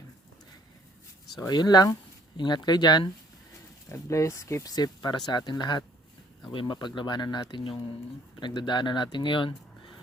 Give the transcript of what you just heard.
So ayun lang. Ingat kayo dyan. God bless. Keep safe para sa ating lahat. Naway mapaglabanan natin yung pinagdadaanan natin ngayon.